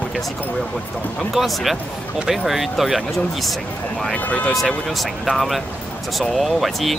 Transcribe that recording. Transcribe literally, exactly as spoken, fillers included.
會計師公會嘅活動。咁嗰陣時咧，我俾佢對人嗰種熱誠同埋佢對社會嗰種承擔咧，就所為之。